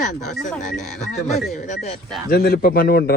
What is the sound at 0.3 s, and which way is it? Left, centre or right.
Speech, centre.